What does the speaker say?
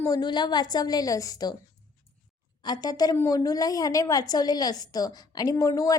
मोनूला वाचवलेलं असतं. आता तर मोनूला ह्याने वाचवलेलं असतं आणि मोनू.